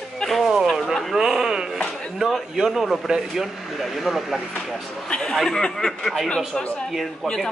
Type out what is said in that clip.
No, no, no, no, mira, yo no lo planifiqué así. Ha ido solo. Y en cualquier